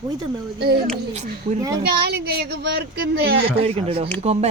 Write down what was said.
പോയി തന്നാ മതി. കാലും കൈയൊക്കെ പെറുക്കുന്ന. പേടിക്കണ്ടോ, ഇത് കൊമ്പ.